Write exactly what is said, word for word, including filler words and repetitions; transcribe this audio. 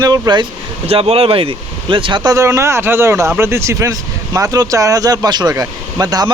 Price যা বলার বাইরে। সাত হাজারও না, আট হাজারও না, আমরা দিচ্ছি ফ্রেন্ডস মাত্র চার হাজার পাঁচশো টাকায়, মানে ধামা।